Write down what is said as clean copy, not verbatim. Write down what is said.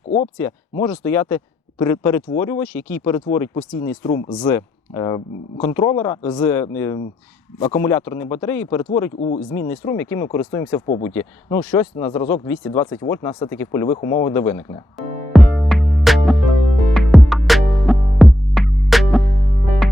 Опція може стояти перетворювач, який перетворить постійний струм з контролера, з акумуляторної батареї, перетворить у змінний струм, яким ми користуємося в побуті. Ну, щось на зразок 220 вольт у нас все-таки в польових умовах де виникне.